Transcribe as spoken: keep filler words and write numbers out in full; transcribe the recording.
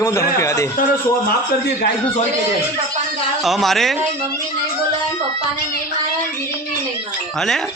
ઘરમાં કહેવા દે. તારે સો માફ કરી દે ગાઈસ, સોરી કહી દે. પપ્પાને ગાળો હવે મારે મમ્મી નહીં બોલાય, પપ્પાને નહીં મારે, વીરેનને નહીં મારે. હલે.